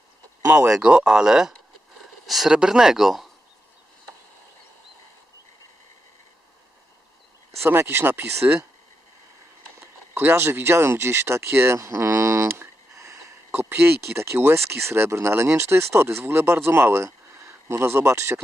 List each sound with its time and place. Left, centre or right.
0.4 s speech: right
0.7 s speech: centre
7.7 s speech: right
10.2 s speech: right
13.5 s speech: right